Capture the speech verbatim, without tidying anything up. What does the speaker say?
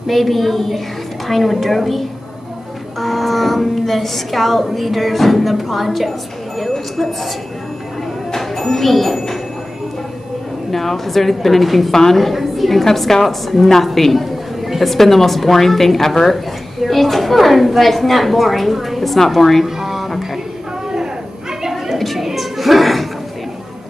Maybe the Pinewood Derby. Um, the scout leaders and the projects we do. Let's see. Me. No? Has there been anything fun in Cub Scouts? Nothing. It's been the most boring thing ever. It's fun, but it's not boring. It's not boring? Um, Okay. Treats. Something.